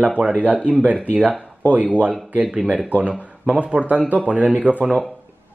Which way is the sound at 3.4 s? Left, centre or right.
Right.